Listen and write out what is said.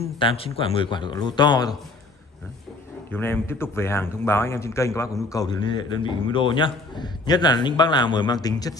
8 9 quả 10 quả được lô to rồi. Đấy. Thì hôm nay em tiếp tục về hàng thông báo anh em trên kênh, các bác có nhu cầu thì liên hệ đơn vị Mido nhá. Nhất là những bác nào mời mang tính chất.